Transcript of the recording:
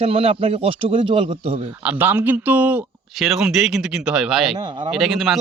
মানে আপনাকে কষ্ট করে জোগাড় করতে হবে। আর দাম কিন্তু সেরকম দিয়েই কিন্তু কিনতে হয় ভাই, এটা কিন্তু।